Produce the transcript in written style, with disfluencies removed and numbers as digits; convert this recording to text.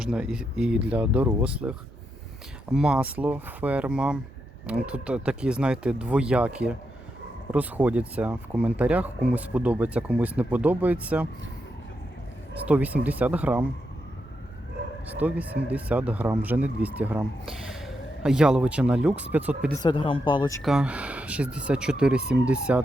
І для дорослих. Масло ферма. Тут такі, знаєте, двоякі розходяться в коментарях. Комусь подобається, комусь не подобається. 180 грам. 180 грам, вже не 200 грам. Яловичина люкс 550 грам палочка 64,70.